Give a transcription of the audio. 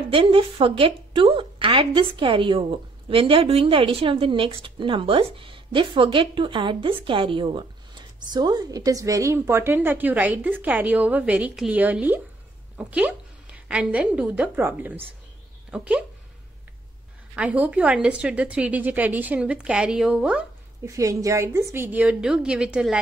Then they forget to add this carryover. When they are doing the addition of the next numbers, they forget to add this carryover. So it is very important that you write this carryover very clearly, okay, and then do the problems. Okay. I hope you understood the 3-digit addition with carryover. If you enjoyed this video, do give it a like.